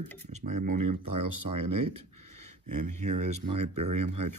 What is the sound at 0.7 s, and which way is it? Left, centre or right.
Speech, right.